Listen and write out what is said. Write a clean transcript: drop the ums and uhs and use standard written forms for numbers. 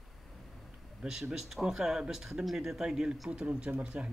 باش تخدم les détails ديال ال poutre وانت مرتاح.